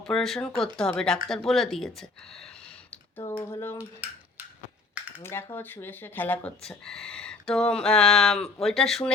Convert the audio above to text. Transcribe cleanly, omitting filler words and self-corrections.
Operation করতে হবে, doctor বলে দিয়েছে। তো হলো দেখো শুয়ে শুয়ে খেলা করছে। তো ওইটা শুনে।